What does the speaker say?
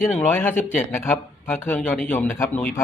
ที่ 157 นะครับพระเครื่องยอดนิยมนะครับนุ้ยพระ